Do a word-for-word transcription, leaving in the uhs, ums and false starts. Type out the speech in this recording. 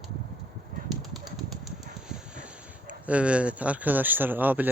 Evet arkadaşlar, abiler.